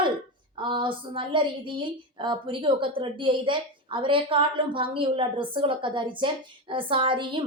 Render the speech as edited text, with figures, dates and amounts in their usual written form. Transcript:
നല്ല രീതിയിൽ പുരികമൊക്കെ ത്രെഡ് ചെയ്ത് അവരെക്കാട്ടിലും ഭംഗിയുള്ള ഡ്രസ്സുകളൊക്കെ ധരിച്ച് സാരിയും.